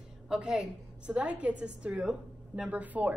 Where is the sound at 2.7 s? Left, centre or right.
Right.